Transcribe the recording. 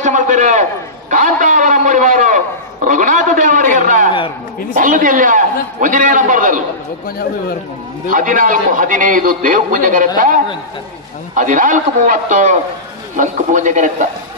ಮಲ್ತಾರೆ ಕಾಂತಾವರ ಮುಡಿವಾರು ರಘುನಾಥ ದೇವರಿಗರ್ನ ಬಲ್ಲದಿಲ್ಲ ಒಂದನೇ ನಂಬರ್ದಲ್ಲಿ 14-15 ದೇವ್ ಪೂಜೆ ಕರೆತ್ತ, 14-30 ಸಂಕು ಪೂಜೆ ಕರೆತ್ತ.